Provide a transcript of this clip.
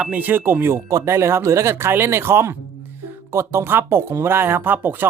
มีชื่อกลุ่มอยู่กดได้เลยครับ หรือถ้าเกิดใครเล่นในคอม กดตรงภาพปกของผมได้นะครับ ภาพปกช่อง